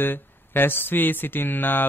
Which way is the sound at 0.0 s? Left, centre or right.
Left.